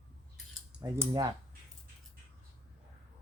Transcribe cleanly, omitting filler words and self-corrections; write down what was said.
ไม่ยุ่งยาก